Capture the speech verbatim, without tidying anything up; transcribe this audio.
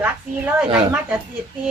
หลักสี่เลยไล่มาจากสี่สี่